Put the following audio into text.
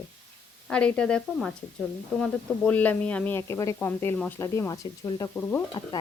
আর এটা দেখো মাছের ঝোল, তোমাদের তো বললামই আমি একেবারে কম তেল মশলা দিয়ে মাছের ঝোলটা করব, আর তাই।